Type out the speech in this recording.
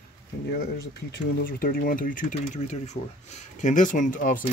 And yeah, there's a P2, and those were 31, 32, 33, 34. Okay, and this one obviously.